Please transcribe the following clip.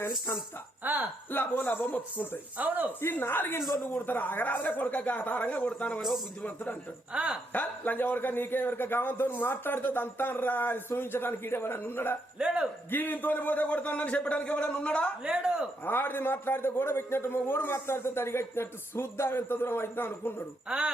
అని సంత లబో లబో మొత్తుకుంటాయి. అవును. ఈ నాలుగింట్లో కొడతారు ఆగరాదులే కొడక గాతారంగా కొడతాను అని బుద్ధిమంతుడు అంటాడు. లంజవరక నీకేవరక గావంతో మాట్లాడితే దంతాను రా అని చూపించడానికి ఈడెవడన్నా ఉన్నాడా? లేడు. గీవింతో పోతే కొడతానని చెప్పడానికి ఎవడన్నా ఉన్నాడా? లేడు. ఆడిది మాట్లాడితే గోడ పెట్టినట్టు, మొగోడు మాట్లాడితే దడిగట్టినట్టు చూద్దాం ఎంత దూరం అవుతుందో అనుకున్నాడు.